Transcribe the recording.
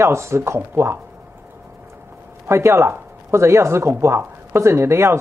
钥匙孔不好，坏掉了，或者钥匙孔不好，或者你的钥